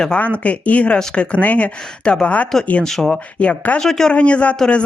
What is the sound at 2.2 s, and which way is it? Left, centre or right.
Speech, left.